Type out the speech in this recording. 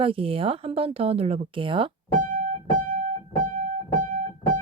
이에요. 한 번 더 눌러볼게요.